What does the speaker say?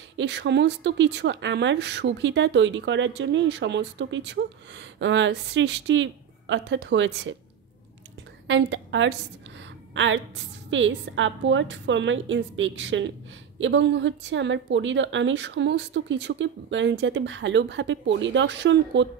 এই সমস্ত কিছু আমার সুবিধা তৈরি করার জন্য এই সমস্ত কিছু সৃষ্টি অর্থাৎ হয়েছে। And earth's face upward for my inspection. এবং হচ্ছে আমি সমস্ত কিছুকে যাতে ভালোভাবে পরিদর্শন করতে।